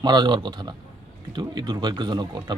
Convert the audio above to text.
মারা যাওয়ার কথা না, কিন্তু এই দুর্ভাগ্যজনক ঘটনা।